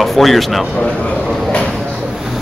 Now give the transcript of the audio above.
4 years now.